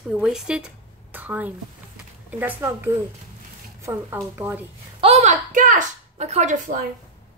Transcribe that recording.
We wasted time. And that's not good for our body. Oh my gosh! My cards are flying.